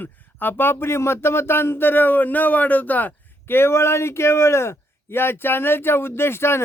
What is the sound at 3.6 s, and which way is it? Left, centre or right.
A man's voice, left.